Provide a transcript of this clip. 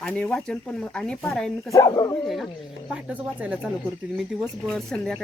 आणि वाचन पण आणि पारायण मी कसं करते माहिती आहे का, पहाटच वाचायला चालू करते मी दिवसभर, संध्याकाळी.